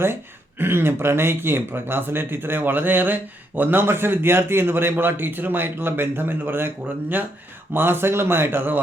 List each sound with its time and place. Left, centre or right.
0.6 s speech: right
7.7 s speech: right